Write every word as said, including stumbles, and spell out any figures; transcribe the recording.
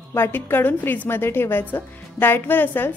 वाटीत काढून फ्रीजमध्ये ठेवायचं. डाएटवर असाल.